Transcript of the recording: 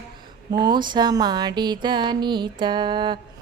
ಮೋಸ ಮಾಡಿದ ನೀತ.